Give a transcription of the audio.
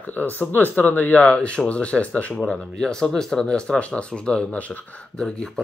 С одной стороны, я еще возвращаясь к нашим баранам, с одной стороны, я страшно осуждаю наших дорогих